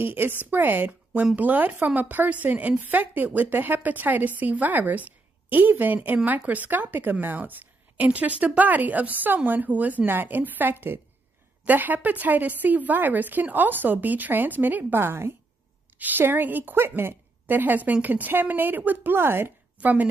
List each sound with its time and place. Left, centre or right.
0.0 s a woman's voice: right
19.8 s a woman's voice: right